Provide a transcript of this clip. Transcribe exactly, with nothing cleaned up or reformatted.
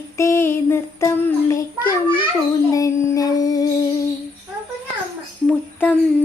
നൃത്തം വയ്ക്കും പൂന്തെന്നൽ മുത്തം.